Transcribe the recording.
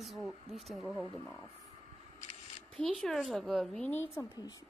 These things will hold them off. Pea shooters are good. We need some pea shooters.